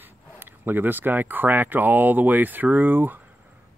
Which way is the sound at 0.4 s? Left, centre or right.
Right.